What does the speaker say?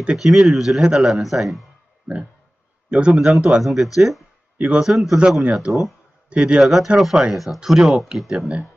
이때 기밀 유지를 해달라는 사인. 네. 여기서 문장은 또 완성됐지? 이것은 분사구문이야 또. That 이하가 terrify해서 두려웠기 때문에.